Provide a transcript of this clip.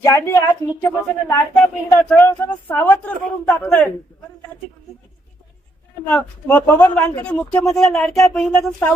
ज्यांनी आज मुख्यमंत्र्यांना लाडक्या बहिणीला सरळ सरळ सावत्र करून टाकलंय. पवन वानखेडे मुख्यमंत्री लाडक्या बहिणीला जर.